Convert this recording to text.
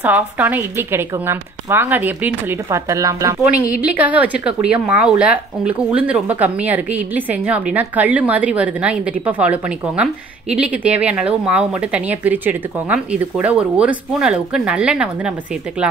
சாஃப்டான இட்லி கிடைக்குங்க. வாங்க அது எப்படின்னு சொல்லிட்டு பார்த்துடலாம். இப்போ நீங்கள் இட்லிக்காக வச்சிருக்கக்கூடிய மாவுல உங்களுக்கு உளுந்து ரொம்ப கம்மியாக இருக்குது, இட்லி செஞ்சோம் அப்படின்னா கல் மாதிரி வருதுன்னா இந்த டிப்பை ஃபாலோ பண்ணிக்கோங்க. இட்லிக்கு தேவையான அளவு மாவு மட்டும் தனியாக பிரித்து எடுத்துக்கோங்க. இது கூட ஒரு ஸ்பூன் அளவுக்கு நல்லெண்ணெய் வந்து நம்ம சேர்த்துக்கலாம்.